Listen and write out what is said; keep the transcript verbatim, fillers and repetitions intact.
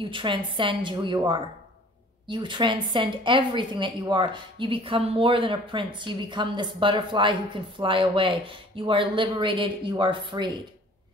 You transcend who you are. You transcend everything that you are. You become more than a prince. You become this butterfly who can fly away. You are liberated. You are freed.